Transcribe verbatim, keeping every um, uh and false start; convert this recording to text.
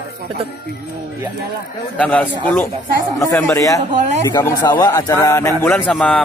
Tutup. Ya. Tanggal sepuluh November ya, di Kampung Sawah, acara Neng Bulan sama.